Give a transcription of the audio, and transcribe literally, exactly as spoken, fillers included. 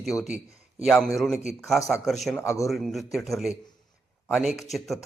होती. या मिरवणुकीत खास आकर्षण अघोरी नृत्य ठरले. अनेक चित्त.